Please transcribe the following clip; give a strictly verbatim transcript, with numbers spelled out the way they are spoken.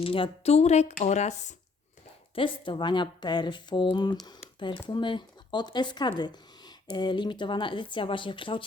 Miniaturek oraz testowania perfum. Perfumy od Escady. E, Limitowana edycja właśnie w kształcie.